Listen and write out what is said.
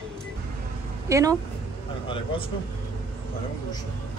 اینو؟ آره، باز کن. آره، اون گوشه.